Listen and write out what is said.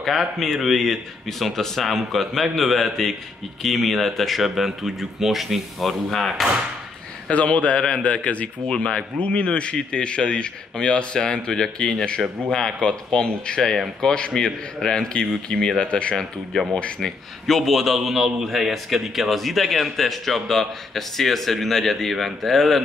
Átmérőjét, viszont a számukat megnövelték, így kíméletesebben tudjuk mosni a ruhákat. Ez a modell rendelkezik Woolmark Blue minősítéssel is, ami azt jelenti, hogy a kényesebb ruhákat, pamut, selyem, kasmír rendkívül kíméletesen tudja mosni. Jobb oldalon alul helyezkedik el az idegen testcsapda, ez célszerű negyedévente.